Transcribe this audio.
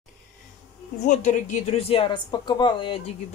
Вот, дорогие друзья, распаковала я.